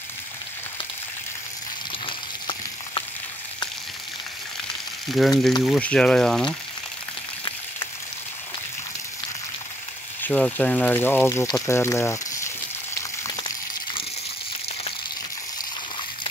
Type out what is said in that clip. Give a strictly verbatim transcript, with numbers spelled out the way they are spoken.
Go'ngni yuvish jarayoni. Chuvalchanglarga ozuqa tayyorlayapmiz.